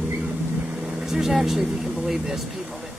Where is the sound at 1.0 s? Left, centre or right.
Centre.